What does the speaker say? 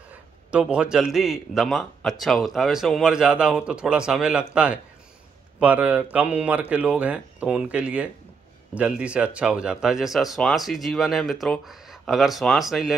तो बहुत जल्दी दमा अच्छा होता है। वैसे उम्र ज़्यादा हो तो थोड़ा समय लगता है, पर कम उम्र के लोग हैं तो उनके लिए जल्दी से अच्छा हो जाता है। जैसा श्वास ही जीवन है मित्रों, अगर श्वास नहीं लें।